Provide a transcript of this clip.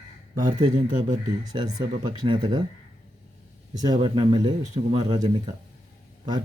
Bharatiya Janata party శాసనసభ పక్ష నేతగా విశాఖపట్నం ఎమ్మెల్యే విష్ణుకుమార్ రాజు ఎన్నిక.